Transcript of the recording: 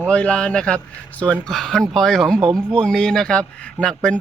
200 ล้านนะครับ ส่วนก้อนพลอยของผมพวกนี้นะครับ หนักเป็น